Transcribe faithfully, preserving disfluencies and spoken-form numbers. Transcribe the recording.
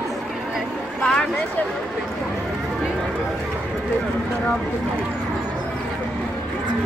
Maar mensen hebben ook.